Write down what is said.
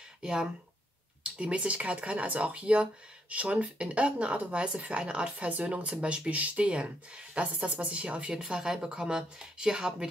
Ja, die Mäßigkeit kann also auch hier schon in irgendeiner Art und Weise für eine Art Versöhnung zum Beispiel stehen. Das ist das, was ich hier auf jeden Fall reinbekomme. Hier haben wir